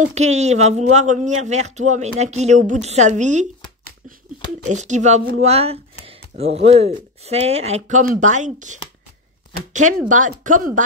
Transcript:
Conquérir, va vouloir revenir vers toi maintenant qu'il est au bout de sa vie? Est-ce qu'il va vouloir refaire un comeback? Un comeback?